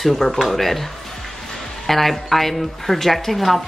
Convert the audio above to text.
Super bloated. And I'm projecting that I'll